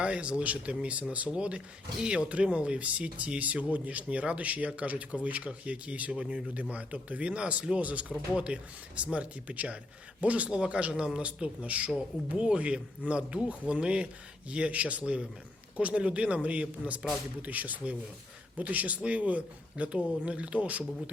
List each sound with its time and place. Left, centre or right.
0.0 s speech: right